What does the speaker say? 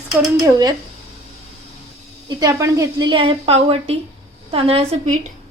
करून घेऊयात. इथे आपण घेतलेली आहे पाववाटी तांदळाचं पीठ.